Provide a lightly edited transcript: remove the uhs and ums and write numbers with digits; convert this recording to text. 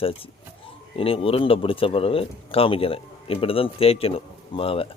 இனி உருண்டை பிடிச்ச பிறகு காமிக்கிறேன். இப்படி தான் தேய்க்கணும் மாவை.